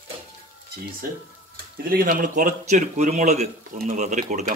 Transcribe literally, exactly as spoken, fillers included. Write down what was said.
Cheese. ഇതിലേക്ക് നമ്മൾ കുറച്ചൊരു കുരുമുളക് ഒന്ന് വിതറി കൊടുക്കാം.